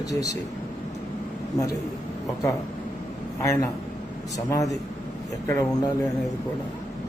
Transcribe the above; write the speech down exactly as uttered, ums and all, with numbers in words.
చేసి మరి ఒక ఆయన సమాధి ఎక్కడ ఉండాలి అనేది కూడా.